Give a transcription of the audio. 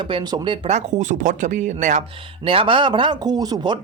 เป็นสมเด็จพระครูสุพจน์ครับพี่นะครับ พระครูสุพจน์